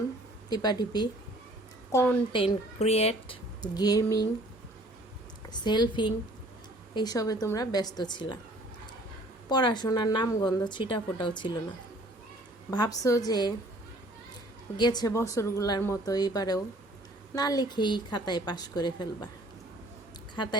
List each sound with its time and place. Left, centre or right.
0.5 s a woman's voice: centre
2.4 s a woman's voice: left
5.5 s a woman's voice: centre
9.5 s a woman's voice: centre
12.7 s a woman's voice: centre
14.8 s a woman's voice: centre
20.3 s a woman's voice: centre